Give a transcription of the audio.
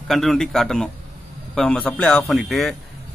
Continuity காட்டணும். இப்போ நம்ம சப்ளை ஆஃப் பண்ணிட்டு